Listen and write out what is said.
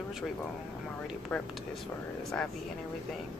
Retrieval. I'm already prepped as far as IV and everything.